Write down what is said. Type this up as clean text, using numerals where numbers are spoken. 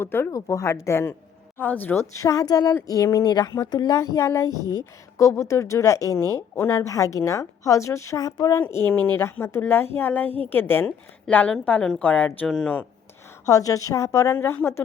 কবুতর উপহার দেন। হজরত শাহজালাল ইয়েমেনি রহমতুল্লাহি আলাইহি কবুতর জোড়া এনে ওনার ভাগিনা হজরত শাহপরান ইয়েমেনি রহমতুল্লাহি আলাইহিকে দেন লালন পালন করার জন্য। হজরত শাহপরান।